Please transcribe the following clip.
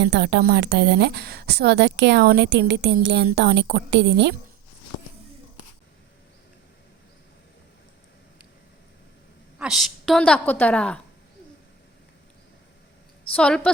ಅಂತ ಹಠ ಮಾಡ್ತಾಯಿದ್ದಾನೆ. ಸೊ ಅದಕ್ಕೆ ಅವನೇ ತಿಂಡಿ ತಿನ್ನಲಿ ಅಂತ ಅವನಿಗೆ ಕೊಟ್ಟಿದ್ದೀನಿ. ಅಷ್ಟೊಂದು ಹಾಕೋತಾರ? ಸ್ವಲ್ಪ.